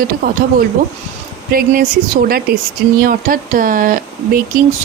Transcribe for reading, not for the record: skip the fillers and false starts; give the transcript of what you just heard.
কথা বলবো pregnancy soda test নিয়ে, অর্থাৎ বেকিং।